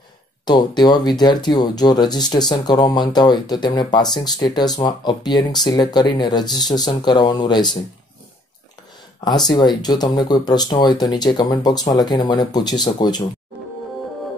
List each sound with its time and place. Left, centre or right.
0.5 s speech: centre
9.5 s speech: centre